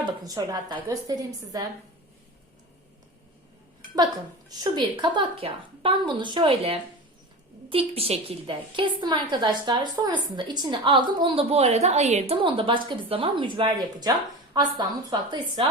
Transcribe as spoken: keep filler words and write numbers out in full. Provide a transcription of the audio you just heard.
Bakın şöyle hatta göstereyim size. Bakın şu bir kabak ya. Ben bunu şöyle dik bir şekilde kestim arkadaşlar. Sonrasında içine aldım. Onu da bu arada ayırdım. Onu da başka bir zaman mücver yapacağım. Asla mutfakta israf